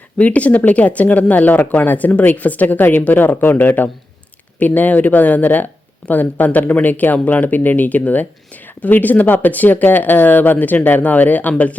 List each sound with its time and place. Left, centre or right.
0.2 s speech: centre